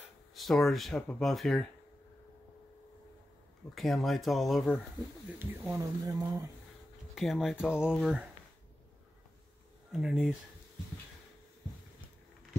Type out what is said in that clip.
Storage up above here. Little can lights all over. Get one of them on. Can lights all over underneath.